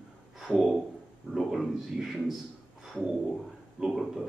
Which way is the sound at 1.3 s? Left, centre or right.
Centre.